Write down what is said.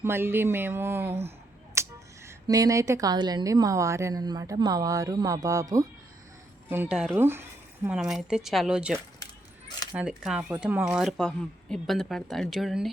మళ్ళీ మేము, నేనైతే కాదులేండి, మా వారేనమాట. మా వారు మా బాబు ఉంటారు. మనమైతే చలో అది కాకపోతే మా వారు పాపం ఇబ్బంది పడతాడు చూడండి.